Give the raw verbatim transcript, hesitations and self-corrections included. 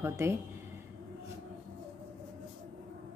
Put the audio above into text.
होते.